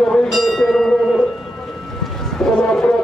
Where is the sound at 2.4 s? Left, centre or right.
Centre.